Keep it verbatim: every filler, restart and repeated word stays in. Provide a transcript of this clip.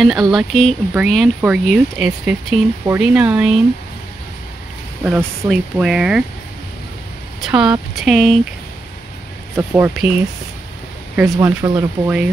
And a Lucky Brand for youth is fifteen forty-nine. Little sleepwear. Top tank. It's a four piece. Here's one for little boys.